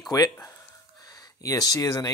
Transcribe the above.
Quit. Yes, she is an